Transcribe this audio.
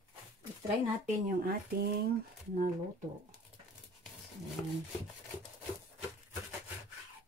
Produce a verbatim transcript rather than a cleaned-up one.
I-try natin yung ating naluto. So, ayan.